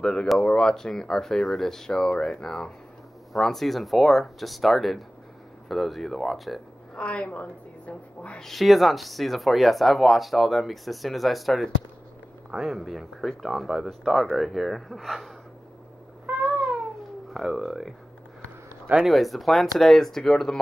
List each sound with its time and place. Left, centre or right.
0.0 s speech: centre
7.0 s a woman's voice: left
8.4 s speech: centre
17.3 s speech: centre
19.0 s speech: centre